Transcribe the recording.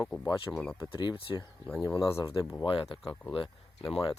Року бачимо на Петрівці, вона завжди буває така, коли немає.